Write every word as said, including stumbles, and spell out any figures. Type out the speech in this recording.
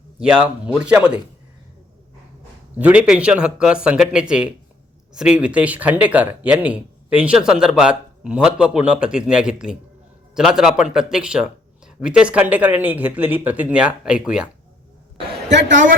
या मोर्चामध्ये जुनी पेन्शन हक्क संघटनेचे श्री वितेश खांडेकर यांनी पेन्शन संदर्भात महत्त्वपूर्ण प्रतिज्ञा घेतली. चला तर आपण प्रत्यक्ष वितेश खांडेकर यांनी घेतलेली प्रतिज्ञा ऐकूया. त्या टावर.